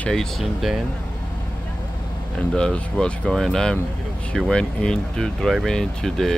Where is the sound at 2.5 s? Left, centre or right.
Centre.